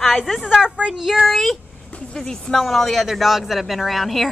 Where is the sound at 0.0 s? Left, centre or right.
Centre.